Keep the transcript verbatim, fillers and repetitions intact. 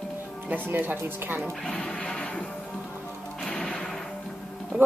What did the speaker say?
Unless he knows how to use a cannon. I got